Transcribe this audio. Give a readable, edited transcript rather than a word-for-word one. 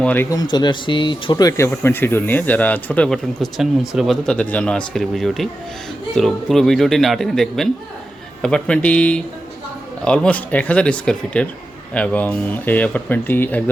আলাইকুম, চলে আসছি ছোটো একটি অ্যাপার্টমেন্ট শিডিউল নিয়ে। যারা ছোটো অ্যাপার্টমেন্ট খুঁজছেন মনসুরাবাদে, তাদের জন্য আজকের ভিডিওটি। তো পুরো ভিডিওটি না টেনে দেখবেন। অ্যাপার্টমেন্টটি অলমোস্ট 1000 স্কোয়ার ফিটের এবং এই অ্যাপার্টমেন্টটি একদম।